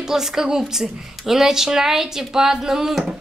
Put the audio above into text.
Плоскогубцы и начинаете по одному.